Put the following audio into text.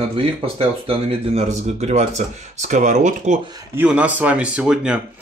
На двоих поставил сюда на медленно разогреваться сковородку. И у нас с вами сегодня